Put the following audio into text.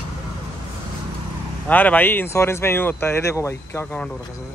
अरे भाई इंश्योरेंस में यूँ होता है। ये देखो भाई क्या कांड हो रखा है।